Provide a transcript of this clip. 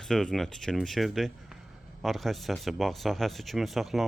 Özünə tikilmiş evdir. Arxa hissəsi bağ sahəsi kimi saxlanılıb.